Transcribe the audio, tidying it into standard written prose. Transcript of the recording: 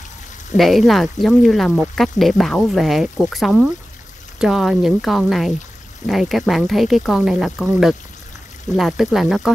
Để là giống như là một cách để bảo vệ cuộc sống cho những con này. Đây các bạn thấy cái con này là con đực, là tức là nó có.